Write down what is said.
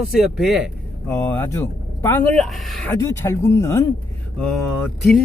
하우스 옆에 아주 빵을 아주 잘 굽는.